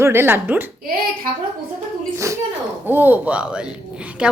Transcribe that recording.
রে লাড্ডুর। এই ঠাকুরের প্রসাদটা তুলিস কেন? ও বাবা।